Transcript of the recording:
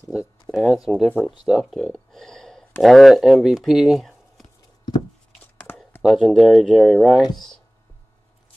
Add some different stuff to it. Elliott MVP. Legendary Jerry Rice.